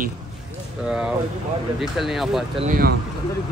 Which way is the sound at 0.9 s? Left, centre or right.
Centre.